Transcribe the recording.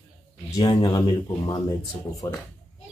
Diɲɛ ɲagameli ko maa mɛn tɛ se k'o fɔ dɛ.